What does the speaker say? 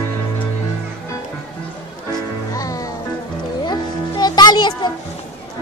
Дали е.